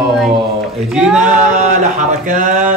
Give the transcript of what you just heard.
اجينا لحركات.